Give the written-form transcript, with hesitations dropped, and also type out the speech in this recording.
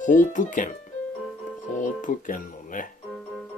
ホープ軒。ホープ軒のね。